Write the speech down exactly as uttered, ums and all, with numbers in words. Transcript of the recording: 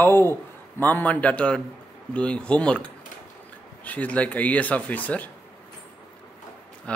How mom and daughter are doing homework. She's like I A S officer.